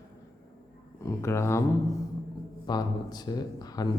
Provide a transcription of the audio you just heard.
গ্রাম পার হচ্ছে 100।